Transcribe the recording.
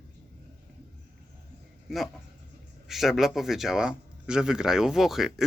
No, Szczebla powiedziała, że wygrają Włochy.